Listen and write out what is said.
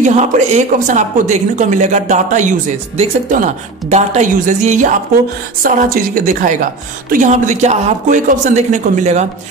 यहाँ पर एक ऑप्शन आपको देखने को मिलेगा डाटा यूजेज, देख सकते हो ना, डाटा यूजेज, यही आपको सारा चीज के दिखाएगा। तो यहाँ पर देखिए आपको एक ऑप्शन देखने को मिलेगा।